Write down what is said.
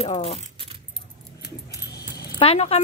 Oh. Paano ka